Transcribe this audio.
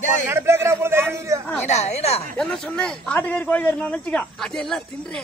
என்ன சொன்னேன்? ஆட்டுக்கறி கோழிக்கறி நான் நினைச்சுக்க. அதெல்லாம் தின்றேன்.